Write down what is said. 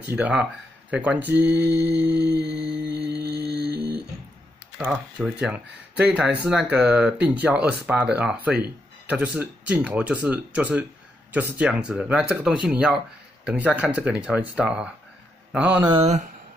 机的哈，再关机啊，就会这样。这一台是那个定焦28的啊，所以它就是镜头就是这样子的。那这个东西你要等一下看这个你才会知道啊。然后呢，